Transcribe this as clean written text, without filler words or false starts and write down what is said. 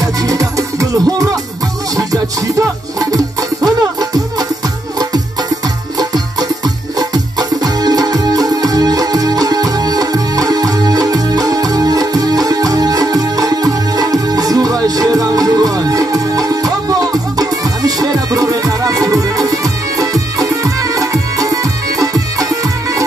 Чида гулҳора чида чида. Ана. Зурай шерам зурай. Опа! Ҳами шера бироре, дарахт бироре.